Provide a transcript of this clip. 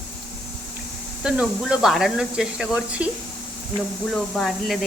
তো নখগুলো বাড়ানোর চেষ্টা করছি, নখগুলো বাড়লে।